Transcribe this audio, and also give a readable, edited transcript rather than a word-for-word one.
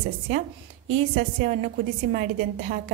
ಸಸ್ಯ. ಈ ಸಸ್ಯವನ್ನು ಕುದಿಸಿ ಮಾಡಿದಂತಹ.